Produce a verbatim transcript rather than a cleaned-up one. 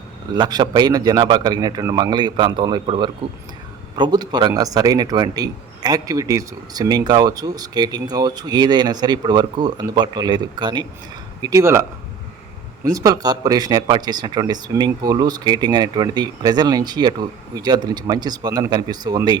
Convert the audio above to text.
లక్ష పైన జనాభా కలిగినటువంటి మంగళగిరి ప్రాంతంలో ఇప్పటి వరకు ప్రభుత్వ పరంగా సరైనటువంటి యాక్టివిటీస్, స్విమ్మింగ్ కావచ్చు, స్కేటింగ్ కావచ్చు, ఏదైనా సరే ఇప్పటి వరకు అందుబాటులో లేదు. కానీ ఇటీవల మున్సిపల్ కార్పొరేషన్ ఏర్పాటు చేసినటువంటి swimming pool, skating అనేటువంటిది ప్రజల నుంచి అటు విద్యార్థుల నుంచి మంచి స్పందన కనిపిస్తూ ఉంది.